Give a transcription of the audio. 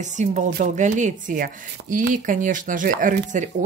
Символ долголетия. И, конечно же, рыцарь.